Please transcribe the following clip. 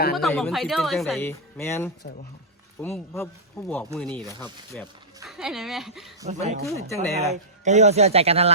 บ่ต้องบอกไผเด้อ มันสิเป็นจังไดแม่น ใช่ป่ะ ผมพอบอกมือนี่แหละครับ แบบ ให้ไหนแม่ มันคือจังไดล่ะ ก็อยู่เชื่อใจกันนั่น